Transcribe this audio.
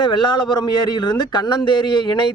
வெள்ளாளபுரம் ஏரியிலிருந்து கண்ணந்தேரியை இணை.